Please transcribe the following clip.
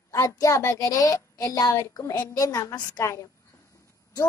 അധ്യാപകരെ എല്ലാവർക്കും എന്റെ നമസ്കാരം.